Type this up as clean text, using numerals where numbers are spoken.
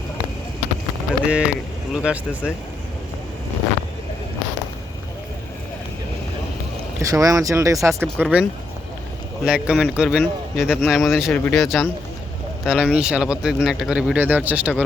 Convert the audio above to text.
এটা দিয়ে লোক আসতেছে। সবাই আমার চ্যানেলটাকে সাবস্ক্রাইব করবেন, লাইক কমেন্ট করবেন। যদি আপনার মদিনা শরীফ ভিডিও চান তাহলে আমি ইনশাআল্লাহ প্রত্যেকদিন একটা করে ভিডিও দেওয়ার চেষ্টা করব।